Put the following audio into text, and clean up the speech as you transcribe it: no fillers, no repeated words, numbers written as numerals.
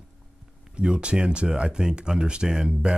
You'll tend to, I think, understand better.